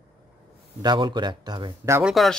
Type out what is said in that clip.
Double করে আঁকতে হবে। ডাবল করার